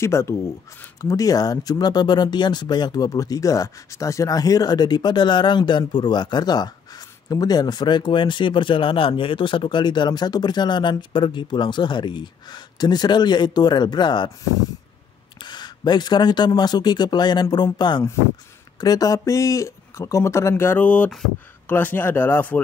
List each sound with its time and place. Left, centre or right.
0.0 s speech: left
1.0 s speech: left
15.3 s speech: left
18.8 s speech: left